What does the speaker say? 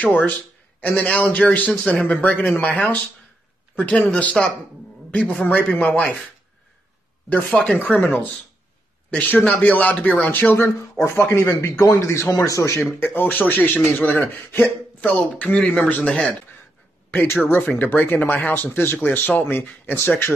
Shores, and then Al and Jerry since then have been breaking into my house, pretending to stop people from raping my wife. They're fucking criminals. They should not be allowed to be around children or fucking even be going to these homeowner association meetings where they're going to hit fellow community members in the head. Patriot Roofing to break into my house and physically assault me and sexually